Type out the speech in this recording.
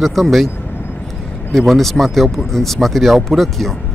Também, levando esse material por aqui, ó.